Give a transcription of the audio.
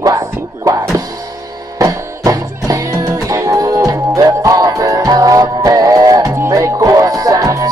Quack, quack. They're often a pair, make coarse sounds.